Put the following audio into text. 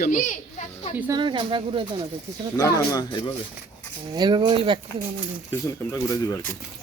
পিছনের ক্যামেরা ঘুরে তো না তো পিছনে। না না না, এভাবে। এভাবে ওই ব্যাক করে বানাই। পিছনে ক্যামেরা ঘুরে দিবে আর কি।